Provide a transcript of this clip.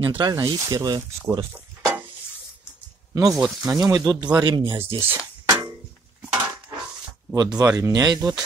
Нейтральная и первая скорость. Ну вот, на нем идут два ремня здесь. Вот два ремня идут.